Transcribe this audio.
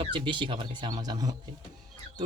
সবচেয়ে বেশি খাবার খাইছে আমার জানা মতে। তো।